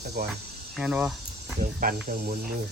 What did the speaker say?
แต่ก่อน แม่นบ่ เครื่องปั่นเครื่องหมุนมือ